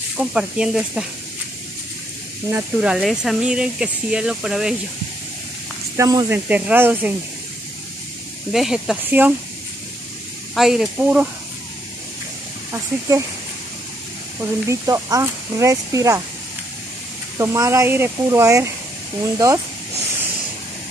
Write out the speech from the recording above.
Compartiendo esta naturaleza. Miren qué cielo para bello. Estamos enterrados en vegetación, aire puro. Así que os invito a respirar, tomar aire puro. A ver, 1, 2.